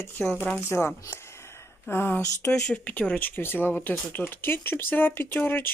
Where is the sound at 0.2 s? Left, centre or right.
Left.